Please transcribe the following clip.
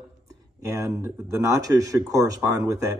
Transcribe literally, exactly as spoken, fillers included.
And the notches should correspond with that.